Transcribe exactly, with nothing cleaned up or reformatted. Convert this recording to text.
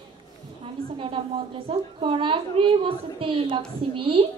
हामीसँग एउटा मन्त्र छ, कराग्रे वसते लक्ष्मी।